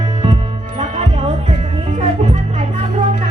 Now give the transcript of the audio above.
แล้วก็เดี๋ยวเสร็จจากนี้เชิญทุกท่านถ่ายภาพร่วมกัน